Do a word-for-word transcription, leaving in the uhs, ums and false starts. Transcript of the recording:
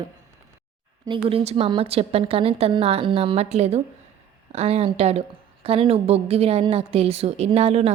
నీ గురించి మా అమ్మకి చెప్పాను కానీ తను నా నమ్మట్లేదు అని అంటాడు. కానీ నువ్వు బొగ్గువి అని నాకు తెలుసు. ఇన్నాళ్ళు.